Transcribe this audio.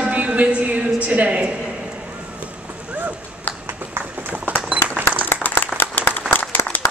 To be with you today.